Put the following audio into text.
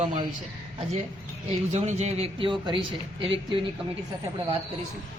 આવી છે. આજે એ ઉજવણી જે વ્યક્તિઓ કરી છે એ વ્યક્તિઓની કમિટી સાથે આપણે વાત કરીશું.